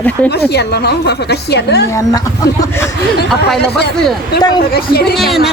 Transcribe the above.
ก็เขียนแล้วเนาะเขาก็เขียนเด้อ เนียนเนาะ เอาไปแล้วบ่ซื้อ จัง ก็เขียน ไม่แน่นะ